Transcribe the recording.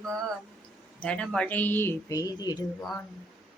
தனமழை பெய்திடுவான்.